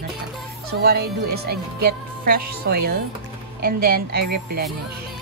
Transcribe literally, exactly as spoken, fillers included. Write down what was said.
Na siya. So what I do is I get fresh soil and then I replenish.